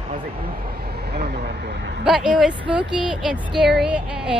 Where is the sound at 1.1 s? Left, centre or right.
Right.